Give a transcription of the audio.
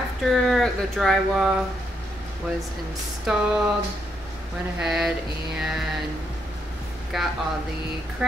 After the drywall was installed, went ahead and got all the